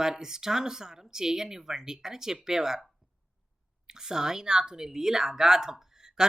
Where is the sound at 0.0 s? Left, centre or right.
Centre.